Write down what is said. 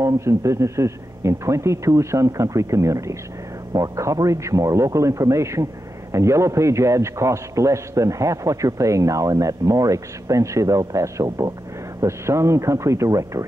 Homes and businesses in 22 Sun Country communities. More coverage, more local information, and Yellow Page ads cost less than half what you're paying now in that more expensive El Paso book, the Sun Country Directory.